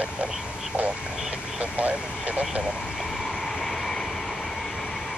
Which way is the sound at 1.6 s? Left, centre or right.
Right.